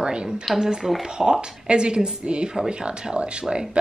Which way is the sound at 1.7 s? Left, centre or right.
Right.